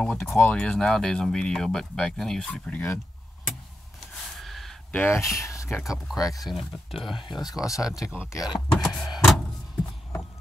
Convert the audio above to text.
What the quality is nowadays on video, but back then it used to be pretty good. Dash, it's got a couple cracks in it, but yeah, let's go outside and take a look at it.